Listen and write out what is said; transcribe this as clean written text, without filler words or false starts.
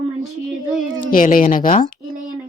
మనిషి ఏదో ఎరుగును. ఏలయనగా. ఏలయనగా.